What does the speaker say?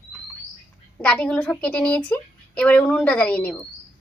ডাঁটিগুলো সব কেটে নিয়েছি, এবারে উনুনটা জ্বালিয়ে নেব।